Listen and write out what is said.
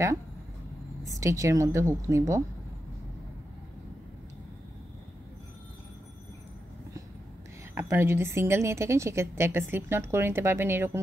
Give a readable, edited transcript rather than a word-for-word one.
স্টিচের মধ্যে হুক নিব। আপনারা যদি সিঙ্গেল নিয়ে থাকেন সেক্ষেত্রে একটা স্লিপ not করে নিতে পারবেন এরকম।